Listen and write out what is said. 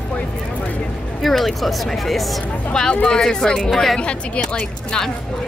You're really close to my face. Wow, bar. It's recording. So warm. Okay. You had to get like non.